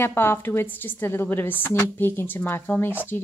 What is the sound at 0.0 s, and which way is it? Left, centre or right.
A woman's voice, left.